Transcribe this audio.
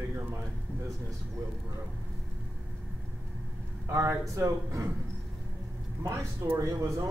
Bigger my business will grow. All right, so my story, it was